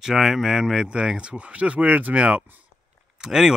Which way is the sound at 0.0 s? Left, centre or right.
Centre.